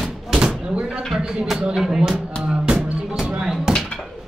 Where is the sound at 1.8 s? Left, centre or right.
Centre.